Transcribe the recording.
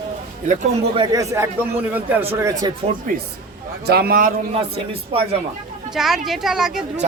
এটা combo package একদম মনে করেন 1300 টাকা আছে, 4 পিস জামা, রন্না, সেমিস, পায়জামা। যার যেটা লাগে দ্রুত।